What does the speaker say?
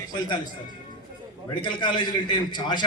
ఫలితాలు ఇస్తారు. మెడికల్ కాలేజీలు అంటే ఏం.